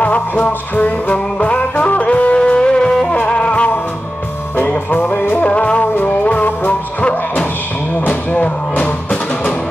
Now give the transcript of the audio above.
Comes creeping back around. Ain't it funny how your world comes crashing down?